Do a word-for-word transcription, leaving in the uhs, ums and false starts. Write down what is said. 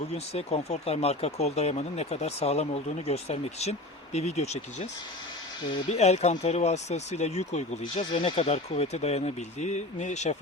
Bugün size Comfortline marka kol dayamanın ne kadar sağlam olduğunu göstermek için bir video çekeceğiz. Ee, Bir el kantarı vasıtasıyla yük uygulayacağız ve ne kadar kuvvete dayanabildiğini şeffaf.